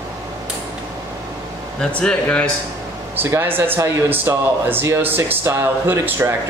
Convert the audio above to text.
That's it, guys. So guys, that's how you install a Z06 style hood extractor.